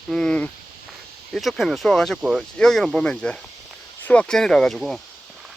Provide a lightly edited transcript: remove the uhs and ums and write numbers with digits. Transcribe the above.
이쪽 편은 수확하셨고, 여기는 보면 이제 수확 전이라 가지고.